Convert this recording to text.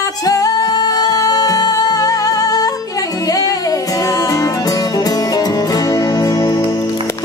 Truck, yeah.